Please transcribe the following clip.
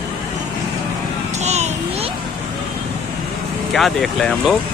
क्या देख रहे हैं हम लोग?